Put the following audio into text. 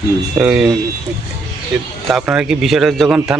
তা আপনারা কি বিষয়টা যখন থানা